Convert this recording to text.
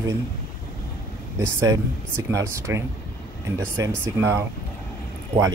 The same signal strength and the same signal quality.